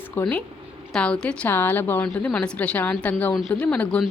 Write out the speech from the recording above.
చేసుకొని తాగితే చాలా బాగుంటుంది, మనసు ప్రశాంతంగా ఉంటుంది, మన గొంతు.